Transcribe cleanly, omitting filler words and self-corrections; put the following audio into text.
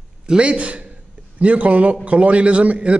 Late neocolonialism in the